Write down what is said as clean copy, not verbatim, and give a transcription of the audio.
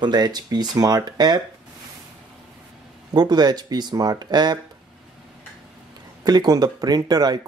Open the HP Smart app. Go to the HP Smart app. Click on the printer icon.